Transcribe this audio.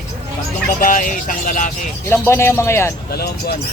Tatlong babae, isang lalaki. Ilang buwan na yung mga yan? 2 buwan.